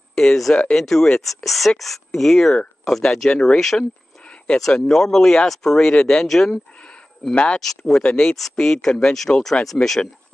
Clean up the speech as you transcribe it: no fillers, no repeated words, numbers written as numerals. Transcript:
Is into its sixth year of that generation. It's a normally aspirated engine matched with an 8-speed conventional transmission.